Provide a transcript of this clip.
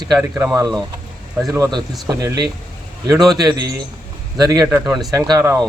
కార్యక్రమాలను ప్రజల వద్దకు తీసుకుని వెళ్ళి 7వ తేదీ జరిగేటటువంటి శంఖారావం.